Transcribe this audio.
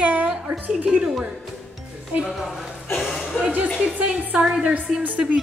Get our TV to work. It just keeps saying, sorry, there seems to be